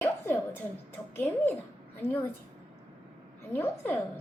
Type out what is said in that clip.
안녕하세요. 저는 도끼입니다. 안녕하세요. 안녕하세요.